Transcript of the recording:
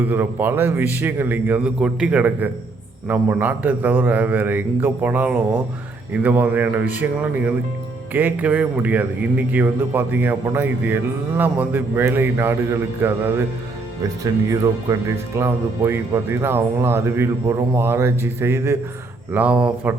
இருக்கிற பல விஷயங்கள் இங்கே வந்து கொட்டி கிடக்கு. நம்ம நாட்டை தவிர வேறு எங்கே போனாலும் இந்த மாதிரியான விஷயங்கள்லாம் நீங்கள் வந்து கேட்கவே முடியாது. இன்றைக்கி வந்து பார்த்தீங்க அப்படின்னா இது எல்லாம் வந்து மேலை நாடுகளுக்கு, அதாவது வெஸ்டர்ன் யூரோப் கண்ட்ரீஸ்க்கெலாம் வந்து போய் பார்த்திங்கன்னா அவங்களாம் அறிவியல் பூர்வமாக ஆராய்ச்சி செய்து லா ஆஃப்.